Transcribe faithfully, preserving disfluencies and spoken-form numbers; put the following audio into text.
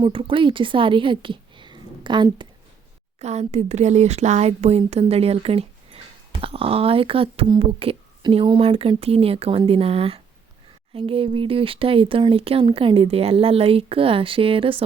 ಮುಟ್ರುಕುಳಿ ಈಚೆ ಸಾರಿಗೆ ಹಾಕಿ. ಕಾಂತ್ ಕಾಂತಿದ್ರಿ ಅಲ್ಲಿ ಎಷ್ಟು ಲಾಯಕ್ ಬೊಯ್ತಂದಳಿ ಅಲ್ಕಣಿ ಲಾಯ್ಕ ತುಂಬುಕೆ ನೀವು ಮಾಡ್ಕೊಂಡು ತೀನಿ ಅಕ್ಕ ಒಂದಿನ. ಹಾಗೆ ವಿಡಿಯೋ ಇಷ್ಟ ಆಯಿತು ಅಣಿಕೆ ಅನ್ಕೊಂಡಿದ್ದೆ. ಎಲ್ಲ ಲೈಕ್, ಶೇರ್.